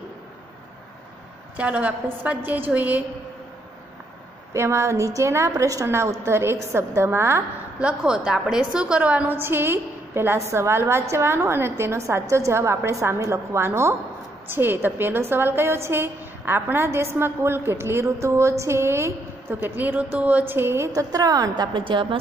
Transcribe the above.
ચાલો, હવે આપણે સ્વાધ્યાય જોઈએ. એમાં નીચેના પ્રશ્નોના ઉત્તર એક શબ્દમાં લખો. તો આપણે શું કરવાનું છે? પહેલાં સવાલ વાંચવાનો અને તેનો સાચો જવાબ આપણે સામે લખવાનો છે. તો પહેલો સવાલ કયો છે? આપણા દેશમાં કુલ કેટલી ઋતુઓ છે? તો કેટલી ઋતુઓ છે? તો ત્રણ. તો આપણે જવાબમાં